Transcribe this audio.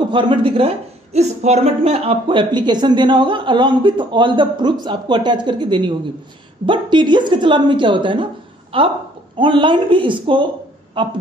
Format दिख रहा है, इस फॉर्मेट में आपको एप्लीकेशन देना होगा along with all the proofs आपको अटैच करके देनी होगी। बट टीडीएस के चालान में क्या होता है ना, आप ऑनलाइन भी इसको।